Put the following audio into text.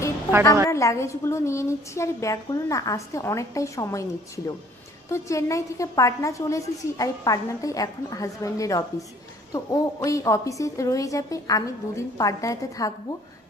এরপর আমরা লাগেজগুলো নিয়ে নিচ্ছি, আর ব্যাগগুলো না আসতে অনেকটাই সময় নিচ্ছিল। তো চেন্নাই থেকে পাটনা চলে এসেছি, আর এই পাটনাটাই এখন হাজব্যান্ডের অফিস। তো ও ওই অফিসে রয়ে যাবে, আমি দুদিন পাটনাতে থাকবো।